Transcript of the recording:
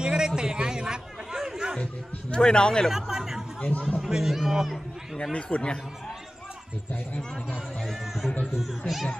ก็ได้เตะไงนะ ช่วยน้องไงลูก ไม่มีโก ไงมีขุดไง เด็กใจอั้นนะครับไป1-0เช่นกัน